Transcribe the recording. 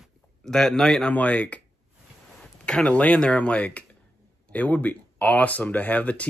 That night, and I'm like, kind of laying there, I'm like, it would be awesome to have the